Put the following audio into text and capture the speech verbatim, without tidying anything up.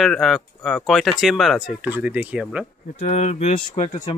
কয়টা চেম্বার আছে একটু যদি দেখি আমরা। এটার বেশ কয়েকটা।